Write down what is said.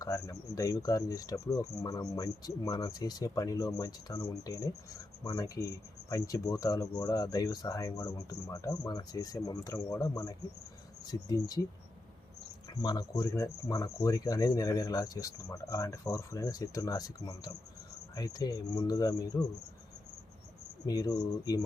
కారణం. దైవ కార్యం చేసేటప్పుడు మనం చేసే పనిలో మంచితనం ఉంటేనే మనకి పంచభూతాలు కూడా దైవ సహాయం కూడా ఉంటుందన్నమాట. మనం చేసే మంత్రం కూడా మనకి సిద్ధించి మన కోరిక అనేది నెరవేరేలాగా చేస్తుందన్నమాట. అలాంటి పవర్ఫుల్ అయిన శత్రునాశక మంత్రం. అయితే ముందుగా మీరు ఈ.